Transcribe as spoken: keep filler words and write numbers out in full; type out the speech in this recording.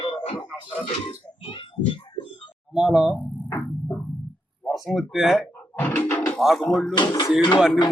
నమస్కారాలు తెలియజేసుకుంటున్నాను. గ్రామాలో వర్షం వస్తే ఆకుముళ్ళు, చేలు అన్ని.